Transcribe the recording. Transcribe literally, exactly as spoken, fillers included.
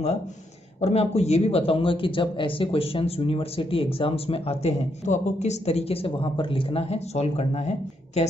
और मैं आपको ये भी बताऊंगा कि जब ऐसे questions university exams में आते हैं तो आपको किस तरीके से वहां पर लिखना है, सॉल्व करना है, कैसे।